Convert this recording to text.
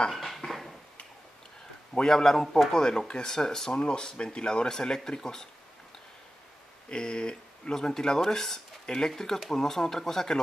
Voy a hablar un poco de lo que son los ventiladores eléctricos. Los ventiladores eléctricos pues no son otra cosa que los